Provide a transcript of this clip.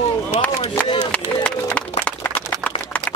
Báwọn ṣe.